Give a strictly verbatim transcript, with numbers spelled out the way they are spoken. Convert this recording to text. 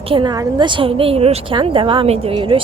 Kenarında şöyle yürürken devam ediyor yürüyüş.